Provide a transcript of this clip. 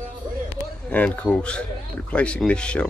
And of course, replacing this shelf.